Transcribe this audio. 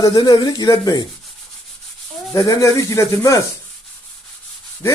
Dedenin evini kirletmeyin. Dedenin evi kirletilmez.